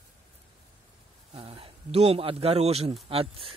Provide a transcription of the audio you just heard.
Дом отгорожен от